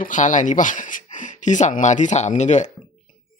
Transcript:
ลูกค้ารายนี้ป่ะ ที่สั่งมาที่ถามนี่ด้วย